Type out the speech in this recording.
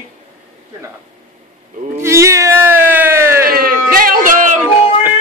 You're not. Ooh. Yeah! Nailed him!